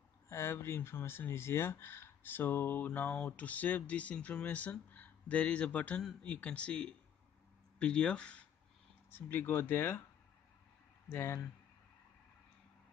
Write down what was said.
Every information is here. So now to save this information, there is a button, you can see PDF. Simply go there, then.